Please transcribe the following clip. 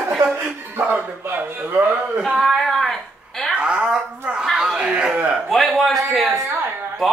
Whitewashed pants.